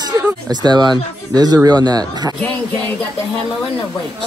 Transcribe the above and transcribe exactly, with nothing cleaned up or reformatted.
Esteban, this is the real net. Gang, gang, got the hammer in the rake.